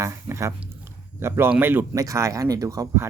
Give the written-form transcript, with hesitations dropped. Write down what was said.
นะครับ รับรองไม่หลุดไม่คายฮะเนี่ยดูเขาพัน